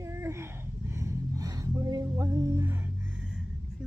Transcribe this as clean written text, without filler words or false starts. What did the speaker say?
Here, we're in one.